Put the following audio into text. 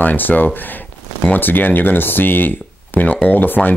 So once again, you're going to see, you know, all the fine